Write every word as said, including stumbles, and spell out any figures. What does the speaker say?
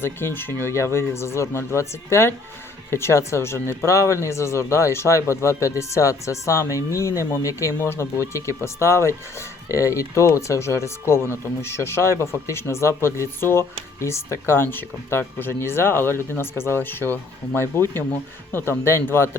Закінченню я вивів зазор нуль двадцять п'ять, хоча це вже неправильний зазор, да, і шайба два п'ятдесят — це самий мінімум, який можна було тільки поставити. Е, І то це вже ризиковано, тому що шайба фактично заподлицо із стаканчиком. Так вже нельзя, але людина сказала, що в майбутньому, ну там день, два, три.